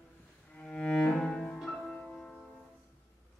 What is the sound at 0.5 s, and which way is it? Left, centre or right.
Cello, centre.